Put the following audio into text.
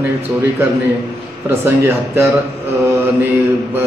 चोरी करणे, प्रसंगी हत्यार आणि.